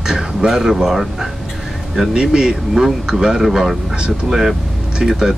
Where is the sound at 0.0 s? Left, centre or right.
Centre.